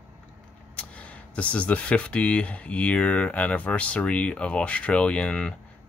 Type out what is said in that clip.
This is the 50-year anniversary of Australian